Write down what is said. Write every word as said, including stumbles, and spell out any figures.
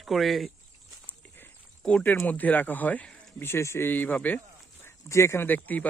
করে কোর্টের মধ্যে রাখা হয় বিশেষ এইভাবে, যে এখানে দেখতেই।